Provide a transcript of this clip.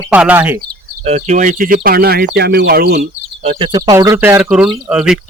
पाला आहे किंवा याची जी पानं आहेत ते आम्ही वाळवून त्याचं पावडर तयार करून विकतो.